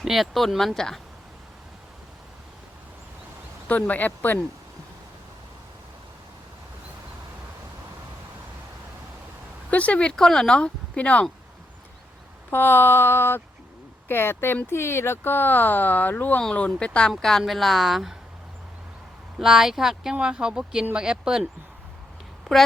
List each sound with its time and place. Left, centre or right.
0.0 s a woman's voice: centre
3.7 s speech: centre
9.6 s speech: centre
12.5 s a woman's voice: left; by 18.2 s centre
19.4 s speech: centre
22.5 s a woman's voice: centre